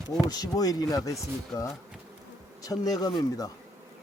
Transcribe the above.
5월 15일이나 됐으니까 첫 내검입니다.